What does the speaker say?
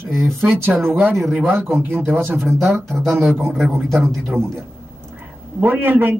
Fecha, lugar y rival con quien te vas a enfrentar tratando de reconquistar un título mundial. Voy el